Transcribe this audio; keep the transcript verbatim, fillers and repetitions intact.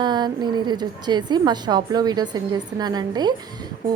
నేను ఈరోజు వచ్చేసి మా షాప్లో వీడియో సెండ్ చేస్తున్నానండి.